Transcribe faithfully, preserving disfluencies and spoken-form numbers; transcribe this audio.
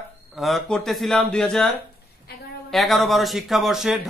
করতেছিলাম দুই হাজার এগারো বারো শিক্ষাবর্ষের।